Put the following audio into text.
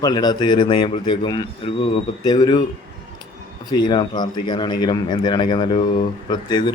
പള്ളിയുടെ അകത്ത് കയറി കഴിയുമ്പോഴത്തേക്കും ഒരു പ്രത്യേക ഒരു ഫീലാണ്. പ്രാർത്ഥിക്കാനാണെങ്കിലും എന്തിനാണെങ്കിലും നല്ലൊരു പ്രത്യേക.